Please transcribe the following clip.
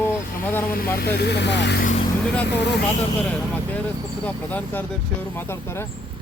ಶ್ರಮದಾನವನ್ನು ಮಾಡ್ತಾ ಇದ್ದೀವಿ. ನಮ್ಮ ಮಂಜುನಾಥ್ ಅವರು ಮಾತಾಡ್ತಾರೆ, ನಮ್ಮ KRS ಪಕ್ಷದ ಪ್ರಧಾನ ಕಾರ್ಯದರ್ಶಿಯವರು ಮಾತಾಡ್ತಾರೆ.